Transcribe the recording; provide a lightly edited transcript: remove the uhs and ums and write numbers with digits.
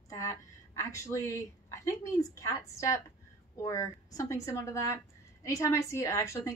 That actually, I think, means cat step or something similar to that. Anytime I see it, I actually think